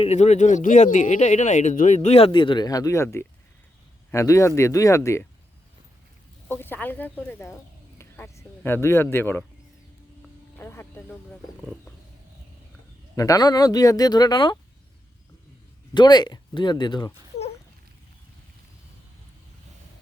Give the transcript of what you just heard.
ধরে ধরে দুই হাত দিয়ে, এটা এটা না, এটা দুই হাত দিয়ে ধরে, হ্যাঁ দুই হাত দিয়ে, হ্যাঁ দুই হাত দিয়ে, দুই হাত দিয়ে। ওকে আলগা করে দাও, পারছে না। হ্যাঁ দুই হাত দিয়ে করো। আর হাতটা নোংরা করে। না টানো টানো, দুই হাত দিয়ে ধরে টানো, জোরে দুই হাত দিয়ে ধরো।